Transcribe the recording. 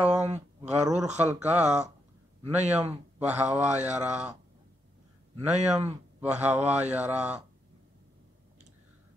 وم غرور خلکا، نه یم په هوا یارا، نه یم په هوا یارا.